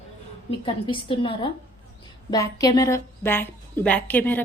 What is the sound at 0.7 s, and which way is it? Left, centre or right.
A woman's voice, centre.